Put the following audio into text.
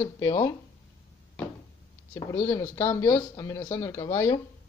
El peón. Se producen los cambios, amenazando al caballo.